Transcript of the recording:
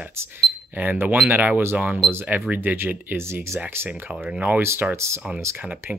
And the one that I was on was every digit is the exact same color, and it always starts on this kind of pink.